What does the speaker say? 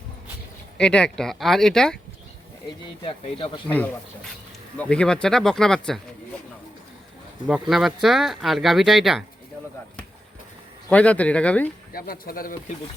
এটা একটা, আর এটা? এই যে এটা একটা, এটা আপনার সাইওয়াল বাচ্চা। দেখি বাচ্চাটা, বকনা বাচ্চা। এই যে বকনা। বকনা বাচ্চা। আর গাভীটা এটা? এটা হলো গাভী। কয় দাঁতের এটা গাভী? এটা আপনার 6 দাঁতের খিলপুট।